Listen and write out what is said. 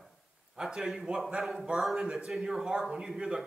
I tell you what, that old burning that's in your heart when you hear the